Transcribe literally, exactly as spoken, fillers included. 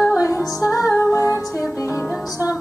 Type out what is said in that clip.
Always somewhere to be and some.